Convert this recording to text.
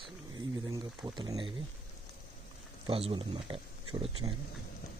ఈ విధంగా పూతలు అనేవి పాసిబుల్ అనమాట. చూడొచ్చు మీరు.